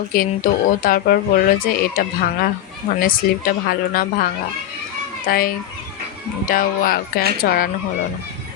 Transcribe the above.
কিন্তু ও তারপর বললো যে এটা ভাঙা, মানে স্লিপটা ভালো না, ভাঙা, তাই এটা ওকে আর চড়ানো হলো না।